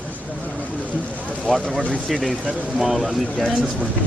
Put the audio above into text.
Water కూడా రిసీడ్ అయింది sir. మామూలు అన్ని యాక్సెసిబిలిటీ.